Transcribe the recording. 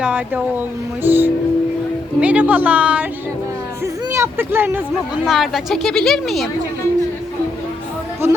Olmuş. Merhabalar. Sizin yaptıklarınız mı bunlar da? Çekebilir miyim? Bunlar